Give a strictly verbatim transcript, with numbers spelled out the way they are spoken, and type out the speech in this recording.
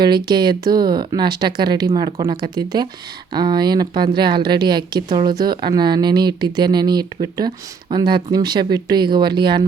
ಬೆಳಿಗ್ಗೆ ಎದ್ದು ನಾಷ್ಟಕ್ಕೆ ರೆಡಿ ಮಾಡ್ಕೊಳಕತ್ತಿದ್ದೆ. ಏನಪ್ಪ ಅಂದರೆ ಆಲ್ರೆಡಿ ಅಕ್ಕಿ ತೊಳೆದು ನೆನೆ ಇಟ್ಟಿದ್ದೆ. ನೆನೆ ಇಟ್ಬಿಟ್ಟು ಒಂದು ಹತ್ತು ನಿಮಿಷ ಬಿಟ್ಟು ಈಗ ಒಲೆ ಆನ್.